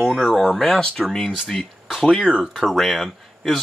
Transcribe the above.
Owner or master means the clear Quran is